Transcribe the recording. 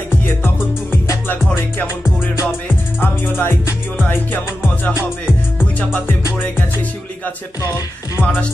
গিয়ে, তখন তুমি একলা ঘরে কেমন করে রবে? আমিও নাই, দিদিও নাই, কেমন মজা হবে। ভুই চাপাতে ভরে গেছে শিউলি গাছের তল, মারাস।